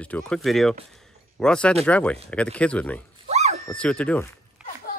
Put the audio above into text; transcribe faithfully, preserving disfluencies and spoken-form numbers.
Just do a quick video. We're outside in the driveway. I got the kids with me. Let's see what they're doing.